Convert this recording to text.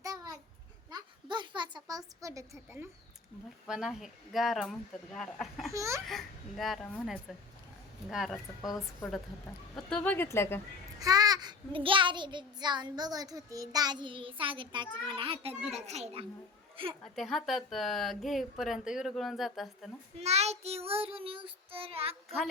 तेव्हा ना बर्फाचा पाऊस पडत होता ना. बर्फ नाही, गारा म्हणतात, गारा. गारा म्हणायचं. गाराचा पाऊस पडत होता. पण तू बघितलं का? हा, गॅरेज जाऊन बघत होते. दाजी सागर ताची मला हातात दिला खायला. ते हातात घेईपर्यंत विरघळून जात असतं ना. नाही, ती वरून येऊस तर अख्खं. खाली.